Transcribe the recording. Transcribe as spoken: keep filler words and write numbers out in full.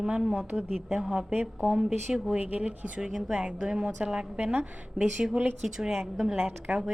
পরিমাণ মতো দিতে হবে। কম বেশি হয়ে গেলে খিচুড়ি কিন্তু একদমই মজা লাগবে না, বেশি হলে খিচুড়ি একদম ল্যাটকা হয়ে।